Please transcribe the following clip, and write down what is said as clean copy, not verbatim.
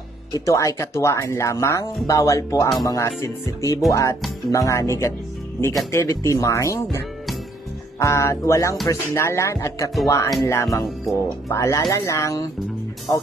Ito ay katuwaan lamang. Bawal po ang mga sensitibo at mga negativity mind. At walang personalan at katuwaan lamang po. Paalala lang.